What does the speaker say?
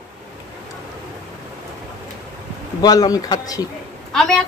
বল, আমি খাচ্ছি। আমি।